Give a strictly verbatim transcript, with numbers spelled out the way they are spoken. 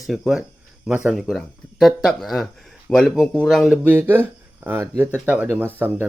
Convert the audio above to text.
Kuat, masamnya kurang. Tetap ha, walaupun kurang lebih ke, ha, dia tetap ada masam dan.